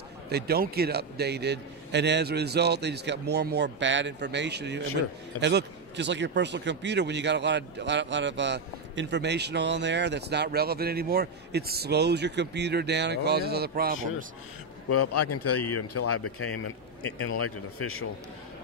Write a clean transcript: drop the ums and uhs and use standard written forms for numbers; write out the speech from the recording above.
They don't get updated, and as a result, they just got more and more bad information. Sure. And look, just like your personal computer, when you got a lot of information on there that's not relevant anymore, it slows your computer down and causes other problems. Sure. Well, I can tell you, until I became an elected official,